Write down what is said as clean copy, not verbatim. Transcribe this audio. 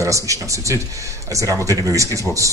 რას ნიშნავს, იცით? აი ესე რამოდენიმე ვისკის ბოთლს.